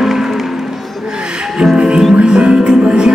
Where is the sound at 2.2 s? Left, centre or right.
Right.